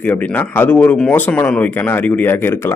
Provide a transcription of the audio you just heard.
அப்படின்னா அது ஒரு மோசமான நோய்க்கான அறிகுறியாக இருக்கலாம்.